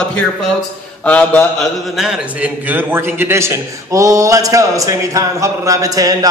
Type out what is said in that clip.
Up here, folks. But other than that, it's in good working condition. Let's go. Same time, $10.